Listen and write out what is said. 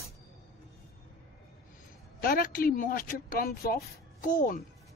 Directly moisture comes off cone.